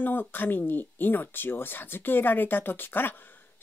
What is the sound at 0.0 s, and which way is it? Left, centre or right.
Speech, left.